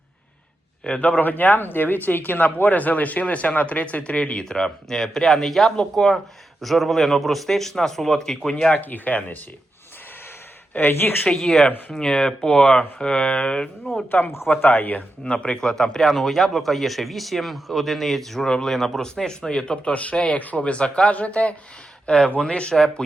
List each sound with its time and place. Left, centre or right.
0.9 s a man's voice: left
8.7 s speech: left
10.8 s speech: left
11.3 s speech: centre
13.9 s speech: left
14.6 s speech: left
15.2 s speech: centre